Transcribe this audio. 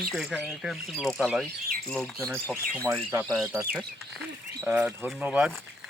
কিন্তু এখানে এটা কিন্তু লোকালয়, লোকজনের সবসময় যাতায়াত আছে। ধন্যবাদ।